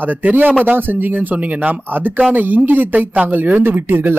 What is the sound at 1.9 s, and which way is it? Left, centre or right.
Speech, right.